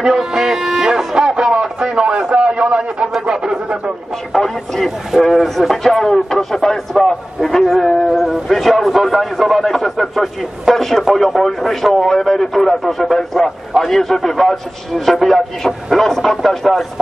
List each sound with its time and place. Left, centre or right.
0.0 s music: centre
1.5 s radio: right
2.0 s a sound: right
4.4 s speech: centre
7.8 s music: centre
8.5 s a man's voice: centre